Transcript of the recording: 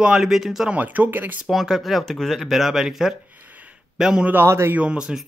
Mağlubiyetimiz var ama çok gereksiz puan kayıpları yaptık. Özellikle beraberlikler. Ben bunu daha da iyi olmasını istiyorum.